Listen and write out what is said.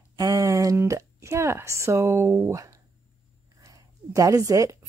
And yeah, so that is it.